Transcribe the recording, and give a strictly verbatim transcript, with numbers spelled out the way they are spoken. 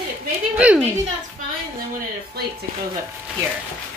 Maybe, maybe that's fine. Then when it inflates, it goes up here.